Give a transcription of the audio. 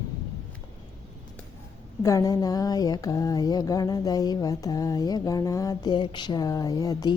గణనాయకాయ గణదైవతాయ గణాధ్యక్షాయ.